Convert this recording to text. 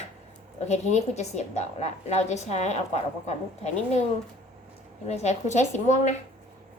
โอเค ทีนี้คุณจะเสียบดอกละ เราจะใช้เอากวาดออกมาก่อนลูกถอยนิดนึง ให้ไม่ใช้ครูใช้สีม่วงนะ